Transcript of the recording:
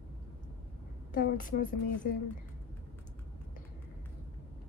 That one smells amazing.